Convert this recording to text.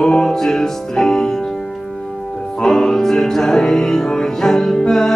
Til strid, befalte deg å hjelpe.